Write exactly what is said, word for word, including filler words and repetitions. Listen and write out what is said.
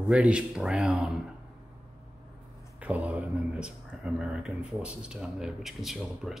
Reddish brown color, and then there's American forces down there, but you can see all the